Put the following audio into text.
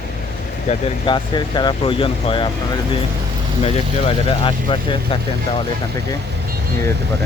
যাদের গাছের চারা প্রয়োজন হয়, আপনারা যদি মেজরটিলা বাজারের আশপাশে থাকেন তাহলে এখান থেকে নিয়ে যেতে পারেন।